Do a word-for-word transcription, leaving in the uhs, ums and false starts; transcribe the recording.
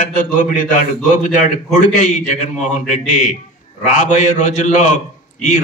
పెద్ద దోపిడీదారుడు, దోపిదారుడు కొడుకే ఈ జగన్మోహన్ రెడ్డి. రాబోయే రోజుల్లో ఈ